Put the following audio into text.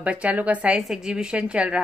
बच्चा लोग का साइंस एग्जीबिशन चल रहा।